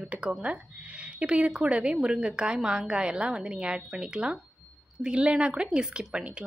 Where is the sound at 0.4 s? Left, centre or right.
Right.